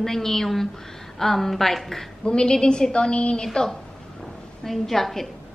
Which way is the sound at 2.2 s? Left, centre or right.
Left.